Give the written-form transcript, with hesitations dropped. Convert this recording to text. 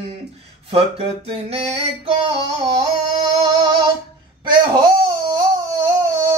फकत ने को पे हो।